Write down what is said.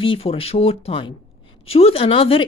for a short time. Choose another.